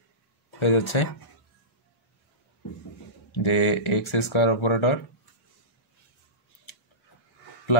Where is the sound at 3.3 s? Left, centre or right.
Left.